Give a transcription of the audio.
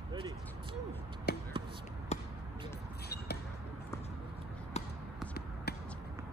Ready.